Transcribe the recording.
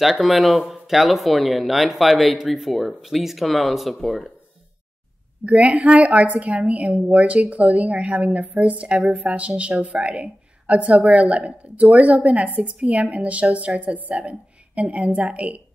Sacramento, California, 95834. Please come out and support. Grant High Arts Academy and Warjade Clothing are having their first ever fashion show Friday, October 11th. Doors open at 6 p.m. and the show starts at 7 and ends at 8.